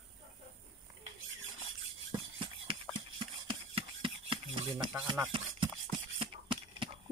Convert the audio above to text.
Hindi nakaanak.